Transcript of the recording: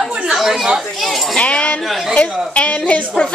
And his.